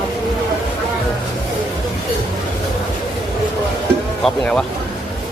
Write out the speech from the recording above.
ก๊อปยังไงวะ